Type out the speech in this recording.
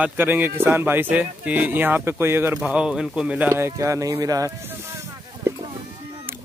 बात करेंगे किसान भाई से कि यहाँ पे कोई अगर भाव इनको मिला है क्या नहीं मिला है।